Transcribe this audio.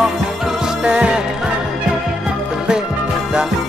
Can you stand to live without?